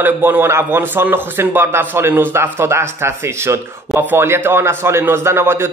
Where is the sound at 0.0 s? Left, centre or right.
Right.